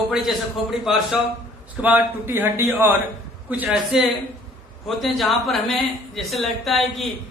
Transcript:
खोपड़ी जैसे खोपड़ी पार्श्व, उसके बाद टूटी हड्डी और कुछ ऐसे होते हैं जहां पर हमें जैसे लगता है कि।